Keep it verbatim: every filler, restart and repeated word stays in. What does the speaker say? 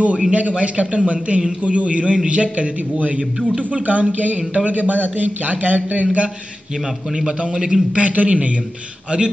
तो इंडिया के vice captain बनते हैं, इनको जो हीरोइन रिजेक्ट कर देती है वो है ये। ब्यूटीफुल काम किया है। इंटरवल के बाद आते हैं, क्या कैरेक्टर है इनका ये मैं आपको नहीं बताऊंगा, लेकिन बेहतरीन है ये। अदिति।